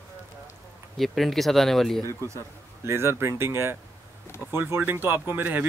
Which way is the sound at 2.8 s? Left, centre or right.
Right.